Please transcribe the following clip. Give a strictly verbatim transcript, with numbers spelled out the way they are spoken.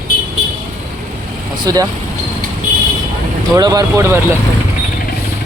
असू द्या, थोडंफार पोट भरलं.